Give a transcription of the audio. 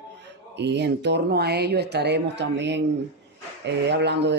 Y en torno a ello estaremos también hablando de